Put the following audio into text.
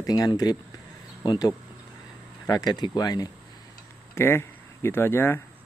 Settingan grip untuk raket Hikua ini. Oke, gitu aja.